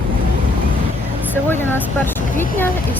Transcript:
Сьогодні у нас 1 квітня і